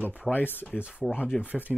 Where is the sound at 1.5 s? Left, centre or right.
Right.